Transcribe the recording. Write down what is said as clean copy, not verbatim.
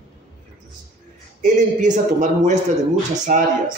Entonces, él empieza a tomar muestras de muchas áreas.